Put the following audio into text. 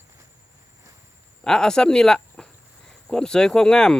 เอาซ้ำนี่ละ ความสวยความงาม